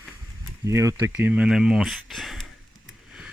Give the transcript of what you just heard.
Є отакий в мене мост.